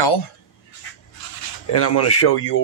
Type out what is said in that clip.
And I'm going to show you